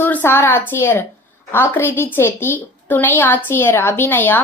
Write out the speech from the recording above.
sir ஆட்சியர் ஆக்ரிதி சேத்தி, துணை ஆட்சியர் அபிநயா,